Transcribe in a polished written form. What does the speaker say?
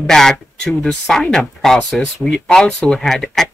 Back to the sign up process, we also had